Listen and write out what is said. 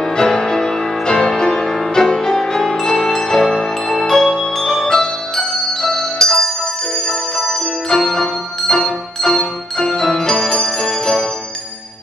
(no speech)